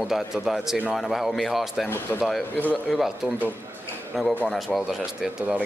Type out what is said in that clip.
Että siinä on aina vähän omia haasteita, mutta hyvältä tuntuu noin kokonaisvaltaisesti. Että oli.